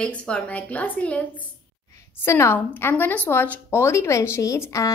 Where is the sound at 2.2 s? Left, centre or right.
Left.